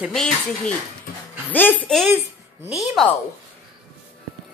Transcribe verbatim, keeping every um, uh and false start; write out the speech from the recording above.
To me, it's a he. This is Nemo.